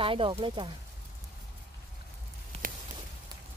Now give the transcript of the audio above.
ลายดอกเลยจ้ะ